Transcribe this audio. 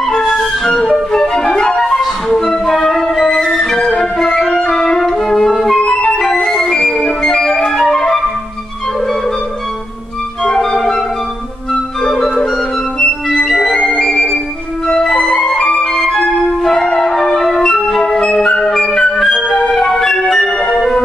(no speech)